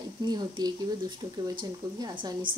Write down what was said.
इतनी होती है कि वे दुष्टों के वचन को भी आसानी से।